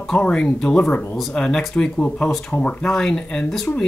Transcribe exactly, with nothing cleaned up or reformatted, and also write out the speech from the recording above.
Covering deliverables. Uh, next week we'll post homework nine, and this will be